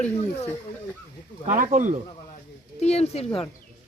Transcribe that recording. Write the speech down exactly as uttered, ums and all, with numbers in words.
নিয়েছে। কারা করলো? টিএমসির ঘর।